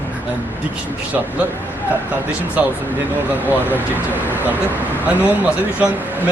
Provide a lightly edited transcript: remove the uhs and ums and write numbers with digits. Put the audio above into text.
Yani dikiş mikiş attılar. Kardeşim sağ olsun beni oradan o arada bir çekip kurtardı. Hani olmasaydı şu an.